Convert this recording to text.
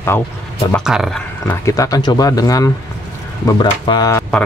Atau terbakar. Nah, kita akan coba dengan beberapa.